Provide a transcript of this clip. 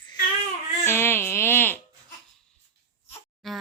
Nah,